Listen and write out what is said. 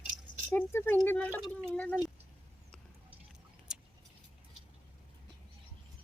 சரி, இந்த நண்டை பிடிங்க, இந்த நண்டு.